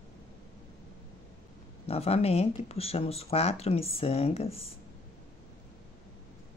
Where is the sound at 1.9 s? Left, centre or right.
Left.